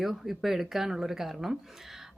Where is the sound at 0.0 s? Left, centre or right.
Centre.